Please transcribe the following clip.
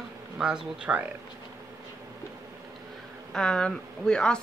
Might as well try it. We also